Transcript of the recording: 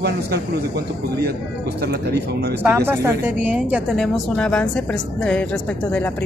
Van los cálculos de cuánto podría costar la tarifa una vez que Van bastante bien, ya tenemos un avance respecto de la